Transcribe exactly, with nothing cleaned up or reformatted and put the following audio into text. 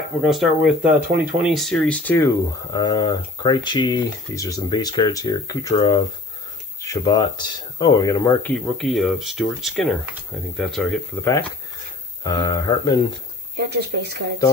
We're going to start with uh, twenty twenty Series two. Uh, Krejci, these are some base cards here. Kucherov, Chabot. Oh, we got a marquee rookie of Stuart Skinner. I think that's our hit for the pack. Uh, Hartman. Yeah, just base cards.